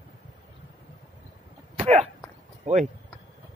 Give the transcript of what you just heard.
Woi.